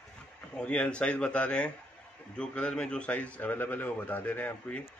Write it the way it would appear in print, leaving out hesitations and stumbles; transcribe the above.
और ये L size बता रहे हैं, जो कलर में जो साइज़ अवेलेबल है वो बता दे रहे हैं आपको ये।